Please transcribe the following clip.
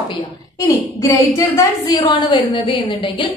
ചെയ്യാം. ഇനി greater than 0 ആണ് വരുന്നത് എന്നുണ്ടെങ്കിൽ.